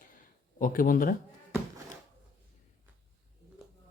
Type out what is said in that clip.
ওকে বন্ধুরা।